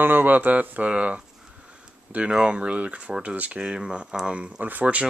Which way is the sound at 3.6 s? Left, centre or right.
Centre.